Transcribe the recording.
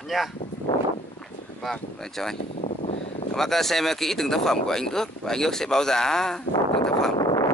Nha. Vâng. Vâng, chào anh. Các bác xem kỹ từng tác phẩm của anh Ước và anh Ước sẽ báo giá từng tác phẩm.